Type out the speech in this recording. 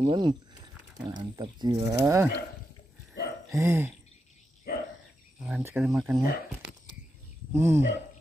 Mantap jiwa. Hei, pelan sekali makannya.